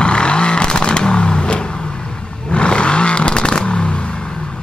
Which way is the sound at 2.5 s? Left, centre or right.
Left.